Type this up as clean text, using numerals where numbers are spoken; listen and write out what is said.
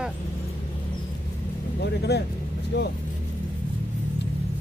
Go, come here. Let's go.